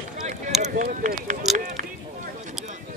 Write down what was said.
Have fun up there, 2-3.